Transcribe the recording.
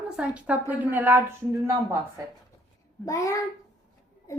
Ama sen kitapla ilgili neler düşündüğünden bahset. Bayan.